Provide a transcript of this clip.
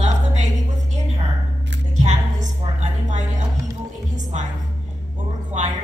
Love the baby within her, the catalyst for uninvited upheaval in his life, will require.